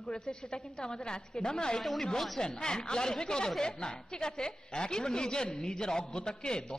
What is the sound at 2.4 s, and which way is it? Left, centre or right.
A woman's voice, centre.